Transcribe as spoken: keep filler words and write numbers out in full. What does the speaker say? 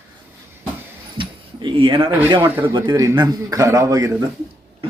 ಏನಾರು ವಿಡಿಯೋ ಮಾಡ್ತಿರೋದು ಗೊತ್ತಿದ್ರೆ ಇನ್ನೊಂದು ಖರಾಬಾಗಿರೋದು.